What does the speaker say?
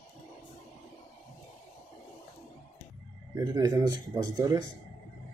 Miren, ahí están los capacitores.